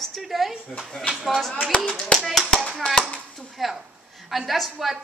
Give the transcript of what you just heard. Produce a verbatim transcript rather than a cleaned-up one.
Today because we take the time to help. And that's what.